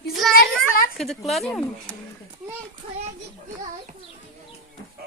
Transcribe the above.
Gıdıklanıyor mu? Ne koya gittiler.